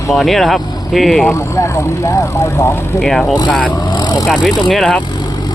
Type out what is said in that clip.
บ่อนี้แหละครับที่ เนี่ยโอกาสวิทย์ตรงนี้แหละครับ